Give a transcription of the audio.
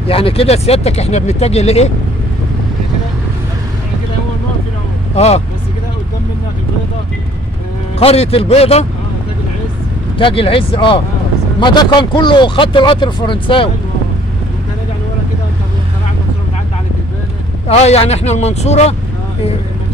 يعني كده سيادتك إحنا بنتجه لايه؟ يعني كده هو الموقف هنا اهو. بس كده قدام منك البيضة. قرية البيضة. تاج العز. تاج العز. ما ده كان كله خط القطر الفرنساوي. أيوه، انت راجع لورا كده، انت رايح المنصورة بتعدي على تلبانه. يعني إحنا المنصورة.